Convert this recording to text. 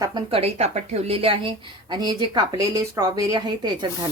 आपण कढई तापत ठेवलेले आहे आणि हे जे कापलेले स्ट्रॉबेरी आहे ते याच्यात घाल.